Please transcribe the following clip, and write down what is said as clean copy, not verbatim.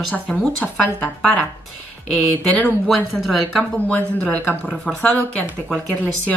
Nos hace mucha falta para tener un buen centro del campo, un buen centro del campo reforzado, que ante cualquier lesión.